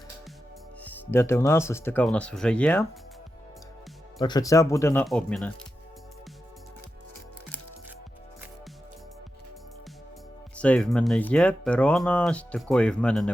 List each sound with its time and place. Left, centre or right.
0.9 s speech: centre
4.2 s speech: centre
10.6 s speech: centre